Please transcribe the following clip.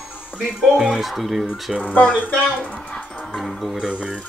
Big boy. In the studio chilling. Burn it down. Big boy over here.